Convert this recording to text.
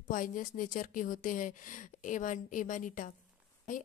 Poisonous nature के होते हैं एमानिटा।